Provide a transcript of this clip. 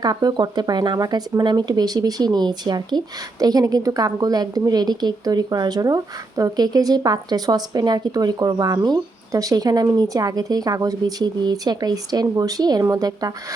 কাপেও করতে পারেন। আমার কাছে মানে আমি একটু বেশি বেশি নিয়েছি আর কি। তো এখানে কিন্তু কাপগুলো একদমই রেডি কেক তৈরি করার জন্য। তো কেকের যে পাত্রে সসপ্যানে আর কি তৈরি করবো আমি, তো সেইখানে আমি নিচে আগে থেকে কাগজ বিছিয়ে দিয়েছি, একটা স্ট্যান্ড বসিয়ে এর মধ্যে একটা